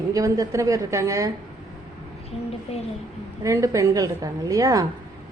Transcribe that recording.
இங்கே வந்து எத்தனை பேர் இருக்காங்க? 2 பேர் இருக்காங்க. 2 பெண்கள் இருக்காங்க இல்லையா?